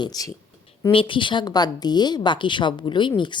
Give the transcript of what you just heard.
নিয়েছি। মেথি শাক বাদ দিয়ে বাকি সবগুলোই মিক্স।